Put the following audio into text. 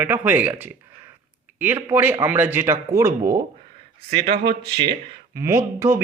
এটা হয়ে গেছে। এরপরে আমরা যেটা করব সেটা হচ্ছে মধ্য।